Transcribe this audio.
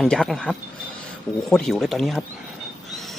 ยักษ์นะครับ โอ้โหโคตรหิวเลยตอนนี้ครับ